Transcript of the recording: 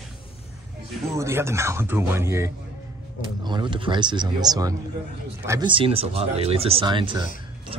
Ooh, they have the Malibu one here. I wonder what the price is on this one. I've been seeing this a lot lately. It's a sign to